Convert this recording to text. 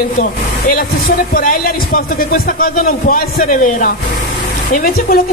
E l'assessore Porelli ha risposto che questa cosa non può essere vera. E invece quello che